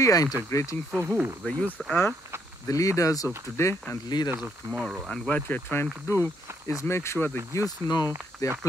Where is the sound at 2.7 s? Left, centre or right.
Left.